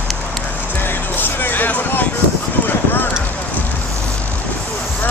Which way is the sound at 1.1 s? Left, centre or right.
Left.